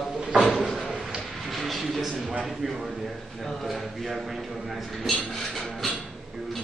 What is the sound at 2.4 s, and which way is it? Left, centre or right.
A man's voice, centre.